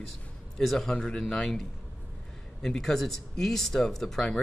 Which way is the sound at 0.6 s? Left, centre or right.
Centre.